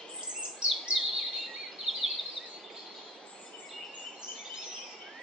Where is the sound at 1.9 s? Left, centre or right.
Centre.